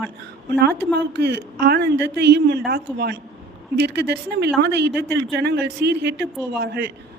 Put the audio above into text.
உன் ஆத்துமாவுக்கு ஆனந்தத்தையும் உண்டாக்குவான். தீர்க்க தரிசனம் இல்லாத இடத்தில் ஜனங்கள் சீர்கெட்டு போவார்கள்.